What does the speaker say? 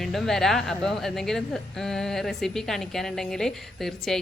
വീണ്ടും വരാം. അപ്പം എന്തെങ്കിലും റെസിപ്പി കാണിക്കാനുണ്ടെങ്കിൽ തീർച്ചയായിട്ടും.